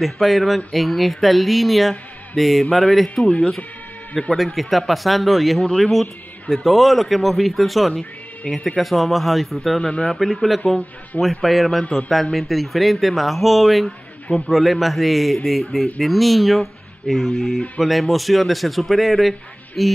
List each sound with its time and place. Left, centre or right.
0.0 s speech: centre
3.3 s speech: left
4.4 s speech: centre
9.8 s speech: left
10.0 s speech: centre